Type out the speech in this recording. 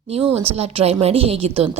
ನೀವು ಒಂದ್ಸಲ ಟ್ರೈ ಮಾಡಿ ಹೇಗಿತ್ತು ಅಂತ.